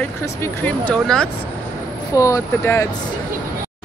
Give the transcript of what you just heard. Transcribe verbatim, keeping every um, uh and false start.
Krispy Kreme donuts for the dads.